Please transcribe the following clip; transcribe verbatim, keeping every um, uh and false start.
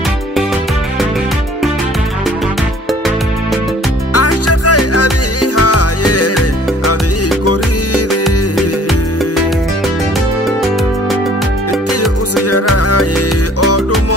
Aanshaqay adii haaye adii koriide intii us yaraaye oo dhumo.